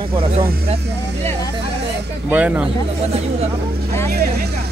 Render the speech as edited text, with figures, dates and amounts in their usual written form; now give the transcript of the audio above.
Corazón. Gracias. Bueno. Buena ayuda.